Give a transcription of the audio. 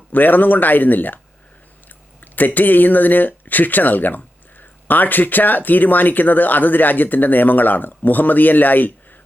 വേറൊന്നും കൊണ്ടായിരുന്നില്ല. തെറ്റ് ചെയ്യുന്നതിന് ശിക്ഷ നൽകണം. ആ ശിക്ഷ തീരുമാനിക്കുന്നത് അതത് രാജ്യത്തിന്റെ നിയമങ്ങളാണ്. മുഹമ്മദിയൻ ലായിൽ.